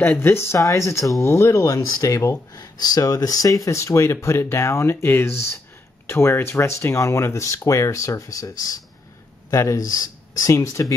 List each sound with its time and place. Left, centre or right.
0.0 s speech: left
2.5 s speech: left